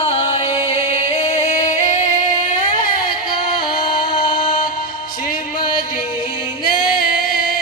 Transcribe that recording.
काश मदीने।